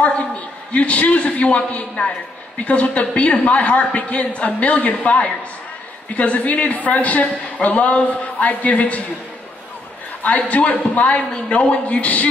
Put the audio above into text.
In me. You choose if you want the igniter, because with the beat of my heart begins a million fires. Because if you need friendship or love, I give it to you. I do it blindly, knowing you'd shoot.